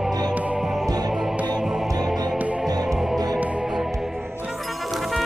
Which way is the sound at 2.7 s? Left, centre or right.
Right.